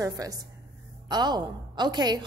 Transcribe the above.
Surface. Oh, okay.